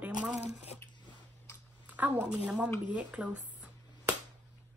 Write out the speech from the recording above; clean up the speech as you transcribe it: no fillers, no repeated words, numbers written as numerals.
Their mama. I want me and the mama be that close.